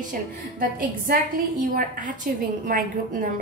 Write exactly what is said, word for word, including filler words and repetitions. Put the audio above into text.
That exactly you are achieving, my group number.